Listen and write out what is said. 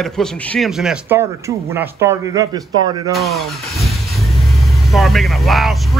I had to put some shims in that starter too. When I started it up, it started making a loud screech.